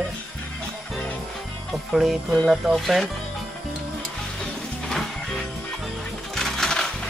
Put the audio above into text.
Hopefully it will not open.